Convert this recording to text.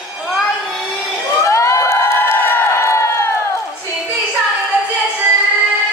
我爱你。请递上你的戒指。